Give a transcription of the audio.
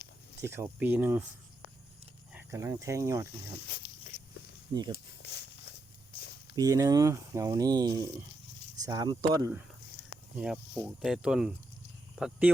ที่เขาปีหนึ่ง กำลังแทงยอดนะครับ นี่ก็ ปีหนึ่งเงานี่ สามต้น นี่ครับปลูกแต่ต้น ผักติ้ว